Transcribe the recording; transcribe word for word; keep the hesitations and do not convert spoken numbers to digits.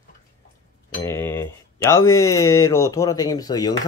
에, 야외로 돌아다니면서 영상.